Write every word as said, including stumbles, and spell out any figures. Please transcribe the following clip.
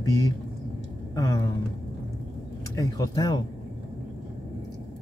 Be um, a hotel.